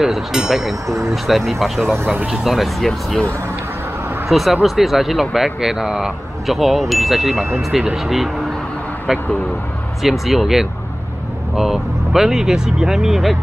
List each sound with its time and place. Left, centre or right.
0.0 s speech: centre
0.8 s speech: right
1.1 s speech: centre
4.3 s speech: centre
7.7 s speech: centre
10.0 s speech: centre